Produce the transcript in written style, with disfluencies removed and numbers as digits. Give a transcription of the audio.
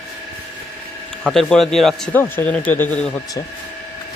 হাতের পরে দিয়ে রাখছি তো সেই জন্য একটু এদিক ওদিক হচ্ছে।